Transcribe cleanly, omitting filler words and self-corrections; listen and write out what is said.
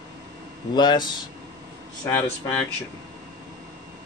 less satisfaction.